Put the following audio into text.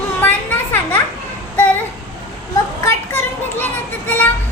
मम्मांना सांगा. तर मग कट करून घेतल्यानंतर त्याला.